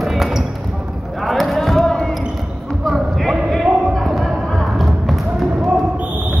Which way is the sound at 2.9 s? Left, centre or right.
Centre.